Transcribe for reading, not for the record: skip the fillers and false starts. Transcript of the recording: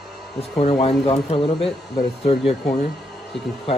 This corner winds on for a little bit, but it's third gear corner, so you can